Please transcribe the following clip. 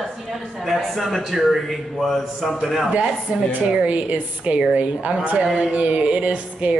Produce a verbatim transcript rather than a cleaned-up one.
You notice that, That right? cemetery was something else. That cemetery is scary. I'm telling you, it is scary.